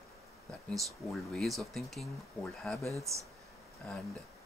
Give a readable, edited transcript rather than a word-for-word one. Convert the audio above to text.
That means old ways of thinking, old habits, and